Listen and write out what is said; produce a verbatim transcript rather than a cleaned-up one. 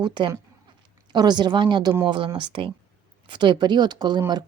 Бути розірвання домовленостей в той період, коли Меркурій.